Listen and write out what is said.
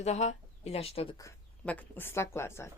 Daha ilaçladık. Bakın ıslaklar zaten.